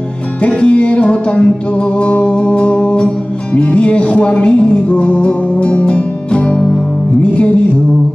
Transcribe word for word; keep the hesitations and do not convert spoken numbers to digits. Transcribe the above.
Te quiero tanto, mi viejo amigo, mi querido.